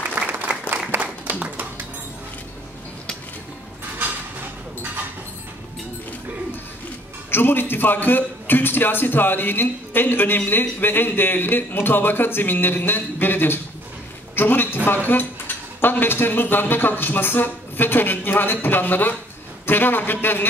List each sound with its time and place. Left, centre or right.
0.2 s applause: right
1.3 s music: right
7.2 s a man's voice: left
14.3 s a sound: left
15.0 s a man's voice: left